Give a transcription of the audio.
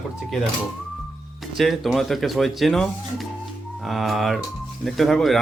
করছে কে দেখো, তোমরা তোকে সবাই চেনো। আর দেখতে থাকো।